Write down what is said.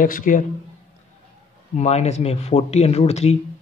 X square minus में 40 under root 3।